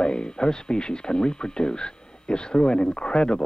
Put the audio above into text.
Way her species can reproduce is through an incredible